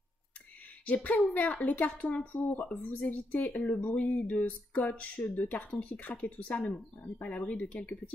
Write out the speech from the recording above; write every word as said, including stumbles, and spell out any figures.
J'ai préouvert les cartons pour vous éviter le bruit de scotch, de carton qui craque et tout ça, mais bon, on n'est pas à l'abri de quelques petits.